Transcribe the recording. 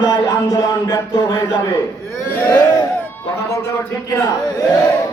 আন্দোলন ব্যর্থ হয়ে যাবে। কথা বলতে হবে ঠিক কিনা?